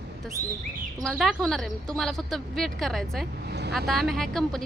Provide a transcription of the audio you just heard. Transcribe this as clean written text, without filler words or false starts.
तसले तुम्हाला दाखवणार आहे, तुम्हाला फक्त वेट करायचं आहे. आता आम्ही ह्या कंपनी.